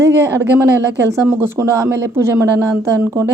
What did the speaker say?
ಹೀಗೆ ಅಡುಗೆ ಮನೆ ಎಲ್ಲ ಕೆಲಸ ಮುಗಿಸ್ಕೊಂಡು ಆಮೇಲೆ ಪೂಜೆ ಮಾಡೋಣ ಅಂತ ಅಂದ್ಕೊಂಡೆ.